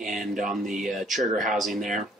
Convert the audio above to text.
and on the trigger housing there.